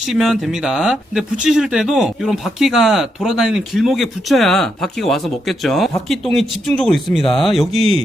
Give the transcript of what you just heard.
붙이면 됩니다. 근데 붙이실 때도 이런 바퀴가 돌아다니는 길목에 붙여야 바퀴가 와서 먹겠죠. 바퀴똥이 집중적으로 있습니다. 여기.